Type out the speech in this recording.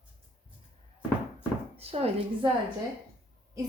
Şöyle güzelce.